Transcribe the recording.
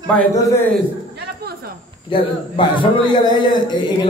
Va, entonces. ¿Ya lo puso? Ya, va, solo dígale a ella en el